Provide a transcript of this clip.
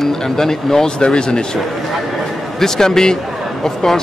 And then it knows there is an issue. This can be, of course,